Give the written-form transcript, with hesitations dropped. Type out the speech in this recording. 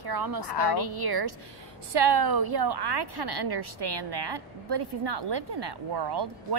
Here almost 30 years. So, you know, I kind of understand that. But if you've not lived in that world, what